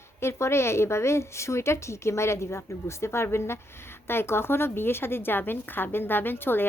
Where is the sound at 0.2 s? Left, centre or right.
Left.